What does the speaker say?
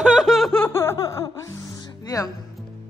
Viem.